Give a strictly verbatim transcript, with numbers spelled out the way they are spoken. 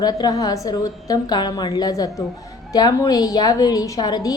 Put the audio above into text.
नवरात्र हा सर्वोत्तम काळ मानला जातो. त्यामुळे यावेळी शारदीय.